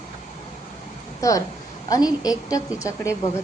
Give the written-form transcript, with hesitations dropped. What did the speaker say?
तर अनिल एकटक तिच्याकडे बघत.